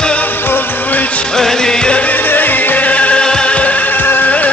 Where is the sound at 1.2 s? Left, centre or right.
Centre.